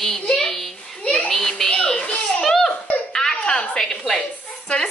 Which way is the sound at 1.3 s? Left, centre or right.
Centre.